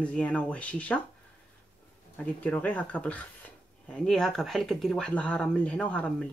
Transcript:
مزيانه وهشيشه. غادي ديروا غير هكا بالخف، يعني هكا بحال كديري واحد الهرم من هنا وهرم من.